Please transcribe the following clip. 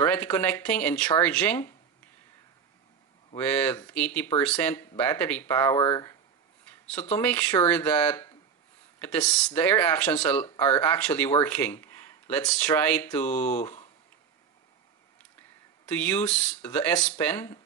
Already connecting and charging with 80% battery power. So to make sure that the AirActions are actually working, let's try to use the S Pen.